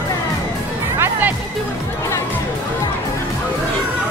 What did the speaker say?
I said because she was looking at you.